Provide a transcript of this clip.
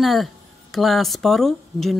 In a glass bottle, do